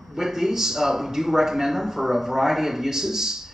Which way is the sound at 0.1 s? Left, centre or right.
Centre.